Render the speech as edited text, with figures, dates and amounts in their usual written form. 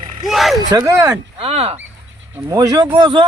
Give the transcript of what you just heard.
સગન. હા. મોશો કહો છો?